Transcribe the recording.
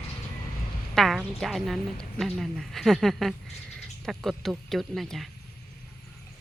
ตามันจะไอ้นั้นนะจ๊ะนั่นน่ะ ถ้ากดถูกจุดนะจ๊ะ